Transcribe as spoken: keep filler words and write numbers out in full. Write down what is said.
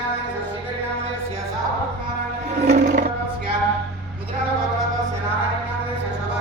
శ్రీకరినామధేయస్య సాకుమారాణి ముద్రాల గోత్రోద్భవస్య Narayana.